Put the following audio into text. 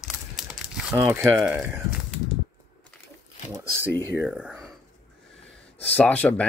Okay. Let's see here. Sasha.